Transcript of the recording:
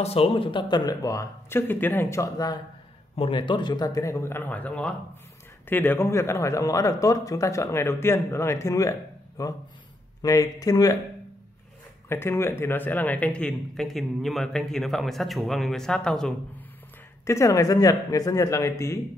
Xấu mà chúng ta cần loại bỏ trước khi tiến hành chọn ra một ngày tốt để chúng ta tiến hành công việc ăn hỏi dạo ngõ. Thì để công việc ăn hỏi dạo ngõ được tốt, chúng ta chọn ngày đầu tiên, đó là ngày Thiên Nguyện, đúng không? Ngày Thiên Nguyện. Ngày Thiên Nguyện thì nó sẽ là ngày Canh Thìn, Canh Thìn nhưng mà Canh Thìn nó phạm ngày sát chủ và ngày nguyệt sát tao dùng. Tiếp theo là ngày Dân Nhật, ngày Dân Nhật là ngày Tý.